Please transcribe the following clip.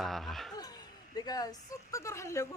내가 쑥떡을 하려고.